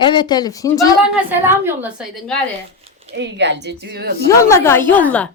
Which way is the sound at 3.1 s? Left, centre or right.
Right.